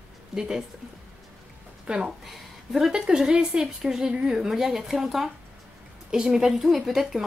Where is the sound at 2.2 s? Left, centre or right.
Centre.